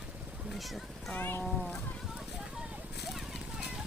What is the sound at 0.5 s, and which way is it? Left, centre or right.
Speech, centre.